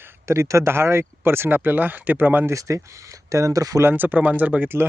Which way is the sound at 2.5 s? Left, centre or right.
Right.